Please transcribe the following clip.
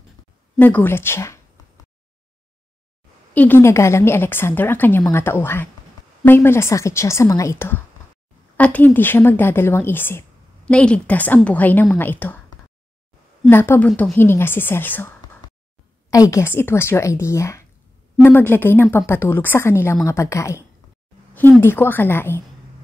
Nagulat siya. Iginagalang ni Alexander ang kanyang mga tauhan. May malasakit siya sa mga ito. At hindi siya magdadalawang isip na iligtas ang buhay ng mga ito. Napabuntong hininga si Celso. I guess it was your idea na maglagay ng pampatulog sa kanilang mga pagkain. Hindi ko akalain.